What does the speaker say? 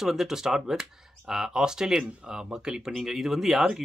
வந்து to start with Australian மக்கள், இப்போ நீங்கள் இது வந்து யாருக்கு